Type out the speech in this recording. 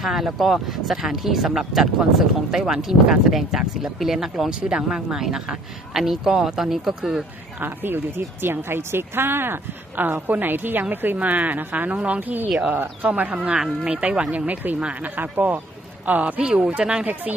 าติแล้วก็สถานที่สำหรับจัดคอนเสิร์ตของไต้หวันที่มีการแสดงจากศิลปินและนักร้องชื่อดังมากมายนะคะ อันนี้ก็ตอนนี้ก็คือพี่อยู่ที่เจียงไคเชกถ้า คนไหนที่ยังไม่เคยมานะคะ น้องๆที่เข้ามาทำงานในไต้หวันยังไม่เคยมานะคะ ก็ พี่อยู่จะนั่งแท็กซี่